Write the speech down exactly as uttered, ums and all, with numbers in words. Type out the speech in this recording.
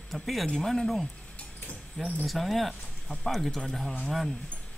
Tapi ya gimana dong? Ya misalnya apa gitu ada halangan.